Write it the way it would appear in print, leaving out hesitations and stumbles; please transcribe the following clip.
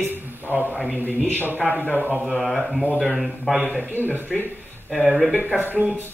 Of, I mean, the initial capital of the modern biotech industry. Rebecca Skloot